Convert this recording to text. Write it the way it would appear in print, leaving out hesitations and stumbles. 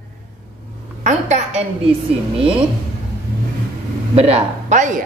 Angka N di sini berapa ya?